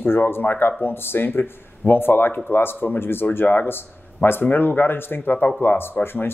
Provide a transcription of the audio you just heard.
Jogos, marcar pontos sempre, vão falar que o clássico foi um divisor de águas. Mas, em primeiro lugar, a gente tem que tratar o clássico. Acho que a gente